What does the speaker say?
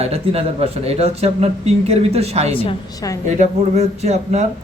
এটা 3500। এটা হচ্ছে আপনার পিঙ্কের ভিতর শাইনিং। এটা পড়বে হচ্ছে আপনার।